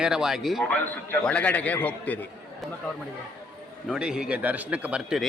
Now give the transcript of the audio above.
ನೇರವಾಗಿ ಒಳಗಡೆಗೆ ಹೋಗ್ತೀರಿ. ನೋಡಿ, ಹೀಗೆ ದರ್ಶನಕ್ಕೆ ಬರ್ತೀರಿ.